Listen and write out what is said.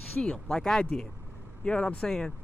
shield like I did. You know what I'm saying?